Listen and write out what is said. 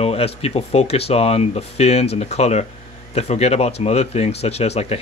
As people focus on the fins and the color, they forget about some other things such as like the